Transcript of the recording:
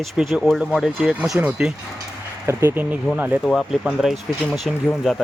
HPची old मॉडेलची एक machine होती, तर ते त्यांनी घेऊन आले व आपली 15 HPची मशीन घेऊन जात.